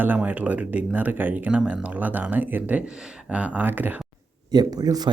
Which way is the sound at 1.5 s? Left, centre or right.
Right.